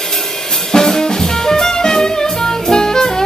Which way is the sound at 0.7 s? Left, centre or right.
Centre.